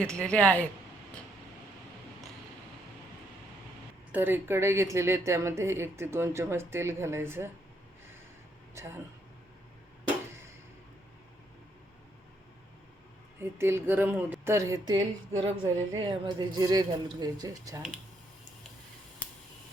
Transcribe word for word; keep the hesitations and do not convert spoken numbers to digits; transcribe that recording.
घेतलेले आहेत. तर एक कढई घेतलेले, त्यामध्ये एक ते दोन चमच तेल घालायचं छान. हे तेल गरम होऊ. तर हे तेल गरम झालेले, यामध्ये जिरे घालून घ्यायचे छान.